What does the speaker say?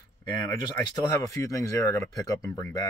And I still have a few things there I got to pick up and bring back.